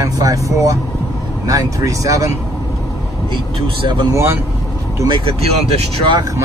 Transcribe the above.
954-937-8271 to make a deal on this truck.